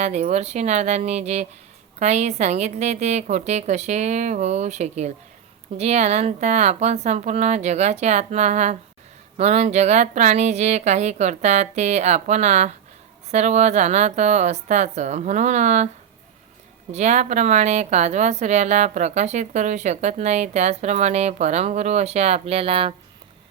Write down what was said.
देवर्षी नारदांनी जे काही सांगितले ते खोटे कसे होऊ शकेल? जे अनंता, आपण संपूर्ण जगाचे आत्मा आहात. म्हणून जगात प्राणी जे काही करतात ते आपण सर्व जाणत असताच. म्हणून ज्याप्रमाणे काजवा सूर्याला प्रकाशित करू शकत नाही, त्याचप्रमाणे परमगुरू अशा आपल्याला.